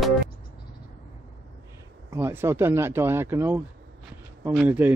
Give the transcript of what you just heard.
Right, so I've done that diagonal. What I'm going to do